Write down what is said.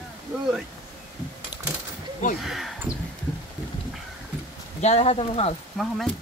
Uy. Voy. Ya dejaste mojado. Más o menos.